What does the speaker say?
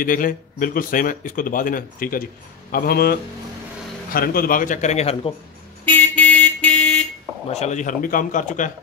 ये देख लें, बिल्कुल सेम है, इसको दबा देना है, ठीक है जी। अब हम हरन को दबा के चेक करेंगे। हरन को माशाल्लाह जी हरन भी काम कर चुका है।